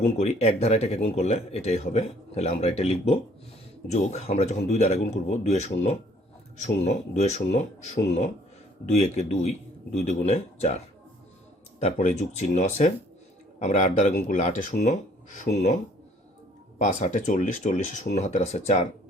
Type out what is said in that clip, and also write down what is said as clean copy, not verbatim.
গুণ করি, এক দ্বারা এটাকে গুণ করলে এটাই হবে। তাহলে আমরা এটা লিখব যোগ, আমরা যখন দুই দ্বারা গুণ করব, দুয়ে শূন্য শূন্য, দুয়ে শূন্য শূন্য, দুই একে দুই, দুই দুগুণে চার, তারপরে যোগ চিহ্ন আছে। আমরা আট দ্বারা গুণ করলে আটে শূন্য শূন্য, পাঁচ আটে 40, 40-এ শূন্য হাতের আছে চার।